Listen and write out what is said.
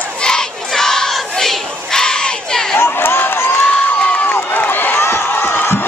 Take control of CHS.